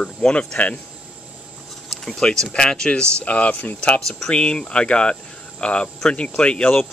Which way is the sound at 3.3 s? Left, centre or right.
Left.